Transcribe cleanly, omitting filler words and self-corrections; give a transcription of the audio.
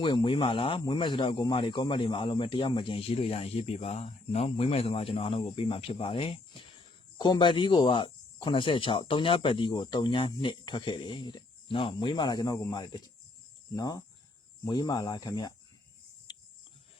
ဝင်မွေးမှာလားမွေးမဲ့ဆိုတော့အကိုမတွေ comment တွေမှာအားလုံးပဲတရားမကျင်ရေးလို့ရရင်ရေးပေးပါနော်မွေးမဲ့ဆိုမှကျွန်တော်အားလုံးကိုပေးမှာဖြစ်ပါတယ်ခွန်ပတ်သီးကိုက86 3ညပတ်သီးကို3ည2ထွက်ခဲ့တယ်တဲ့နော်မွေးမှာလားကျွန်တော်ကိုမတွေနော်မွေးမှာလားခင်ဗျ။